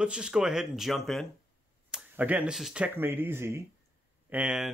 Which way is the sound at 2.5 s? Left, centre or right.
Centre.